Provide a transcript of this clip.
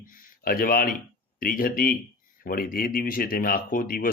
અજવાળી ત્રીજ હતી. વળી તે દિવસે તમે આખો દિવસ.